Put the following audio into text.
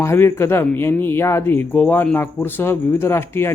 महावीर कदम यांनी याआधी गोवा, नागपूरसह विविध राष्ट्रीय.